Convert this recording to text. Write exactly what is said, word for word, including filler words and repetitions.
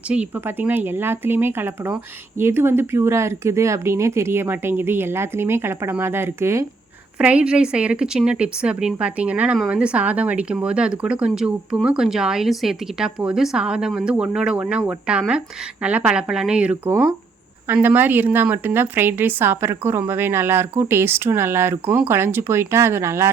இப்போ பார்த்திங்கன்னா எல்லாத்துலேயுமே கலப்படம். எது வந்து பியூராக இருக்குது அப்படின்னே தெரிய மாட்டேங்குது. எல்லாத்துலேயுமே கலப்படமாக தான் இருக்குது. ஃப்ரைட் ரைஸ் செய்யறதுக்கு சின்ன டிப்ஸ் அப்படின்னு பார்த்தீங்கன்னா, நம்ம வந்து சாதம் வடிக்கும்போது அது கூட கொஞ்சம் உப்பும் கொஞ்சம் ஆயிலும் சேர்த்துக்கிட்டா போதும். சாதம் வந்து ஒன்றோட ஒன்றா ஒட்டாமல் நல்லா பளபளன்னு இருக்கும். அந்த மாதிரி இருந்தால் மட்டும்தான் ஃப்ரைட் ரைஸ் சாப்பிட்றதுக்கும் ரொம்பவே நல்லாயிருக்கும், டேஸ்ட்டும் நல்லாயிருக்கும். குழஞ்சி போயிட்டால் அது நல்லா.